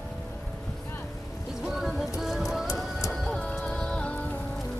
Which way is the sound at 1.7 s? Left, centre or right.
Centre.